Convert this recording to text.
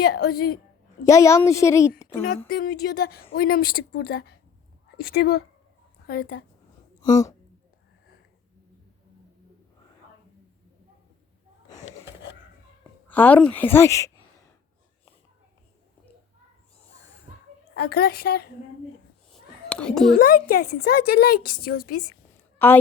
Ya yanlış yere gitti. Dün attığım videoda oynamıştık burada. İşte bu harita. Al. Harun Hesaş. Arkadaşlar Hadi. like gelsin. Sadece like istiyoruz biz.